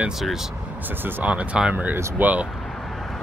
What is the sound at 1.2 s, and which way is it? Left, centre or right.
Speech, centre.